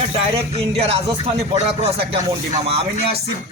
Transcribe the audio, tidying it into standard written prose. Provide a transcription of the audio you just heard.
Direct India Rajasthani border cross একটা মন্ডি মামা। আমি নিয়ে আসছি।